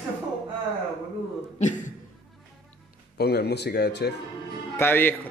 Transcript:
Ah, boludo. Pongan música de chef. Está viejo.